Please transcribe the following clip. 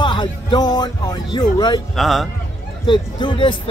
Has dawned on you, right? Uh-huh. To do this.